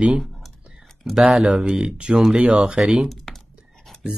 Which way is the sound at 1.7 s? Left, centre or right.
Right.